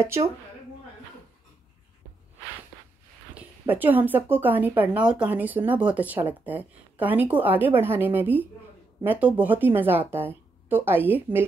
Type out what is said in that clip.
बच्चों, हम सबको कहानी पढ़ना और कहानी सुनना बहुत अच्छा लगता है। कहानी को आगे बढ़ाने में भी मैं तो बहुत ही मज़ा आता है। तो आइए मिल।